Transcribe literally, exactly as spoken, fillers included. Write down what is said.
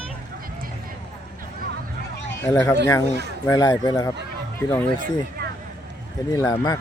นั่นแหละครับยังไล่ๆไปแล้วครับ พี่น้อง FC แค่นี้ล่ะมาก